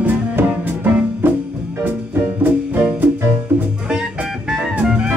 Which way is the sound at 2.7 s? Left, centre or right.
Right.